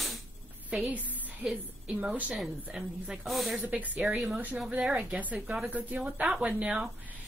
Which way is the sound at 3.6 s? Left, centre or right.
Right.